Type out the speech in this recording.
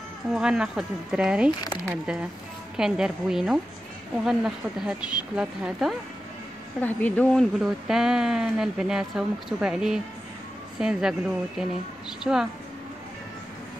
وغناخذ للدراري هاد كندر بوينو، وغناخذ هاد الشكلاط هذا راه بدون غلوتين البنات، ومكتوبه عليه senza glutine، شفتوها.